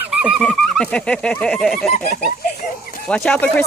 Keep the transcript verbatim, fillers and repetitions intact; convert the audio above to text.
Watch out for Chris.